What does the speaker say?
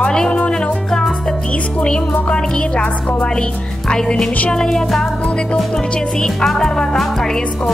Olive నూనెను కాస్త తీసుకుని ముఖానికి రాసుకోవాలి. 5 నిమిషాలయ్యాక దూదితో తుడిచేసి ఆ తర్వాత కడిగేసుకోవాలి.